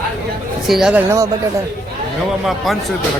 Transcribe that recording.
પછી આગળ નવા બટાટા? નવામાં 500 રૂપિયા.